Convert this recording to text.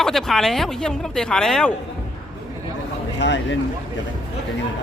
เขาเจ็บขาแล้วไอ้เหี้ยมึงไม่ต้องเตะขาแล้ว ใช่เล่นอย่าไปเป็นยังไง